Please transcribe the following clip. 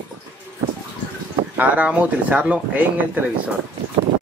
Ahora vamos a utilizarlo en el televisor.